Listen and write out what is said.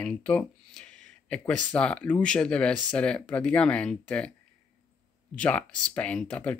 E questa luce deve essere praticamente già spenta.